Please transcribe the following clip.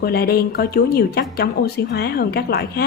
Cô la đen có chứa nhiều chất chống oxy hóa hơn các loại khác.